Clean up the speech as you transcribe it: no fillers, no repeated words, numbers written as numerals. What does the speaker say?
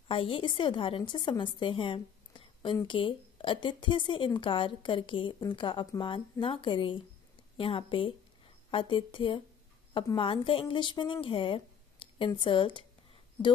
आइए इसे उदाहरण से समझते हैं। उनके आतिथ्य से इनकार करके उनका अपमान ना करें। यहाँ पे आतिथ्य अपमान का इंग्लिश मीनिंग है इंसल्ट।